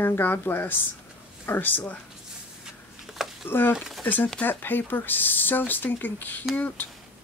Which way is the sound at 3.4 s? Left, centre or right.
Left.